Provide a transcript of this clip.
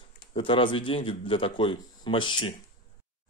Это разве деньги для такой мощи?